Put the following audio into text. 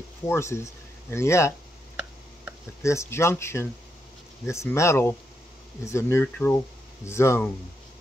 Forces, and yet at this junction, this metal is a neutral zone.